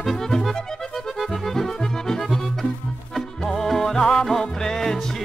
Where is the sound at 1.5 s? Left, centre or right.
Centre.